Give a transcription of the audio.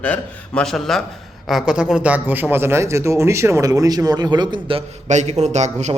Tyre মাশাল্লাহ, কথা কোনো দাগ ঘষা মাজা নাই। যেহেতু 19-এর মডেল, 19-এর মডেল হলেও কিন্তু বাইকে কোনো দাগ ঘষা।